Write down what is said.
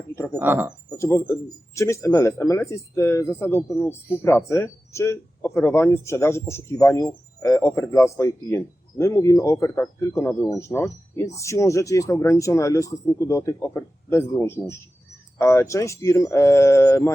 I trochę tak. Znaczy, bo czym jest MLS? MLS jest zasadą pewną współpracy przy oferowaniu, sprzedaży, poszukiwaniu ofert dla swoich klientów. My mówimy o ofertach tylko na wyłączność, więc siłą rzeczy jest to ograniczona ilość w stosunku do tych ofert bez wyłączności. A część firm ma